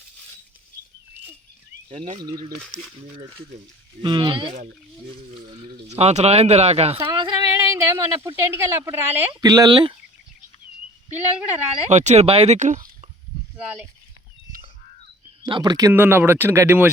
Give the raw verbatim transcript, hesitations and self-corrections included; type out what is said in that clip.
ఎన్న నిరుడు వచ్చి నిరుడు వచ్చి ఉమ్. సంవత్సరం అయింది రాక. సంవత్సరం ఏడైందే, మొన్న పుట్టేంటికెళ్ళి అప్పుడు రాలే. పిల్లల్ని? పిల్లలు కూడా రాలే. వచ్చారు బావి దిక్కు? రాలే. అప్పుడు కింద ఉన్నప్పుడు వచ్చిన గడ్డి మోసి.